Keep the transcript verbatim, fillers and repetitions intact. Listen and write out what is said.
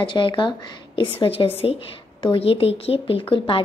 जाएगा इस वजह से। तो ये देखिए बिल्कुल बारीक।